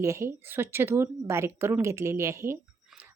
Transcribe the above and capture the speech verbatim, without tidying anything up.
आहे, स्वच्छ धुवून बारीक करून घेतलेली आहे.